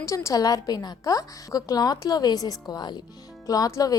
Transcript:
కొంచెం చల్లారిపోయినాక ఒక క్లాత్లో వేసేసుకోవాలి. క్లాత్లో.